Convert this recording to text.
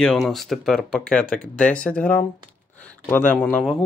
Є у нас тепер пакетик 10 грам. Кладемо на вагу.